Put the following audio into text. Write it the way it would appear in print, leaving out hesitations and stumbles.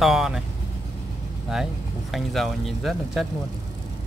To này. Đấy, củ phanh dầu nhìn rất là chất luôn.